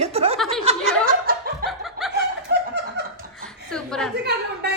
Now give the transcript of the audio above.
സൂപ്പറാണ്.